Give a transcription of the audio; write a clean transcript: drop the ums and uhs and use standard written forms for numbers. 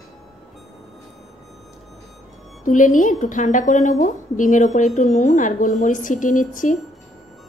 তুলে নিয়ে একটু ঠান্ডা করে নেব। ডিমের ওপরে একটু নুন আর গোলমরিচ ছিটিয়ে নিচ্ছি।